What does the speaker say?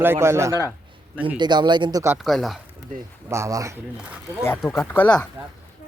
কয়লা, তিনটে গামলায় কিন্তু কাঠকয়লা। বাবা, এত কাঠকয়লা!